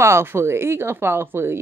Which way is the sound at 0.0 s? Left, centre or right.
Right.